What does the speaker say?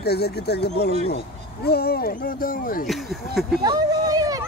Guys, I can take the ball and go. No, not that way. No, Ryan!